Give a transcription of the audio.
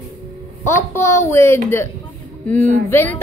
Oppo with.